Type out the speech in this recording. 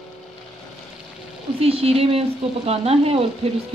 उसी शीरे में उसको पकाना है और फिर उसके।